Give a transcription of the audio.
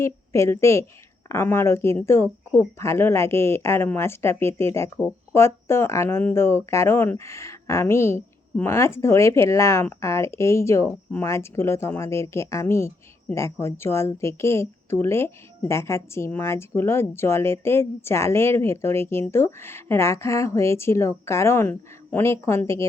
ফেলতে আমারও কিন্তু খুব ভালো লাগে। আর মাছটা পেতে দেখো কত আনন্দ, কারণ আমি মাছ ধরে ফেললাম। আর এই যে মাছগুলো তোমাদেরকে আমি দেখো জল থেকে তুলে দেখাচ্ছি। মাছগুলো জলেতে জালের ভেতরে কিন্তু রাখা হয়েছিল, কারণ অনেকক্ষণ থেকে।